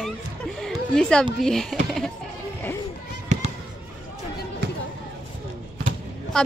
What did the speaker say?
ये सब भी है।